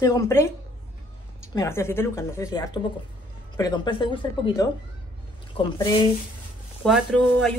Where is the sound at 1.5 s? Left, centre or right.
Centre.